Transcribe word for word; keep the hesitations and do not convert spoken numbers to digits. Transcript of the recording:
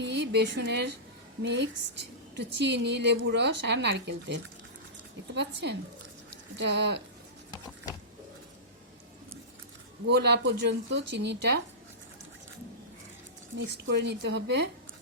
বেসনের মিক্সড, একটু চিনি, লেবু রস আর নারকেল তেল। দেখতে পাচ্ছেন, এটা গোলা পর্যন্ত চিনিটা মিক্সড করে নিতে হবে।